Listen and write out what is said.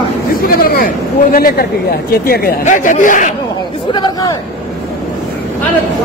Scooter कहाँ है? वो उधर लेकर के गया, चेतिया गया। चेतिया स्कूटर कहाँ है? अरे।